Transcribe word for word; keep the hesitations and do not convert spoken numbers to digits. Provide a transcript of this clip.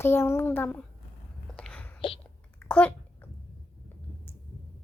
Yanında mı? Ko-